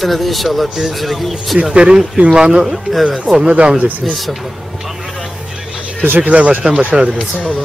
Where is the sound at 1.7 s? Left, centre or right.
Right.